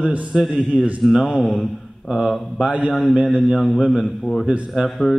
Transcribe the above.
This city, he is known by young men and young women for his efforts.